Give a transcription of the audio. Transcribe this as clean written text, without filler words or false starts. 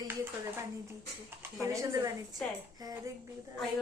ইয়ে করে বানিয়ে দিয়েছে, হেবি সুন্দর বানিয়েছে। হ্যাঁ, দেখবি।